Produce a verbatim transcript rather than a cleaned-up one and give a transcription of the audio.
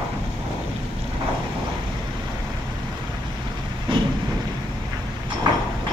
(no speech)